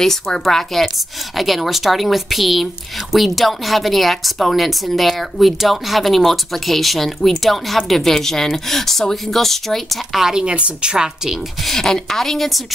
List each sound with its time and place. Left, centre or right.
0.0 s a woman's voice: centre
10.1 s speech: centre
10.4 s a woman's voice: right
11.6 s a woman's voice: centre